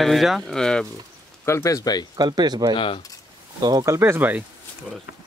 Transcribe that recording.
બીજા? કલ્પેશભાઈ. કલ્પેશભાઈ. હા. તો કલ્પેશભાઈ.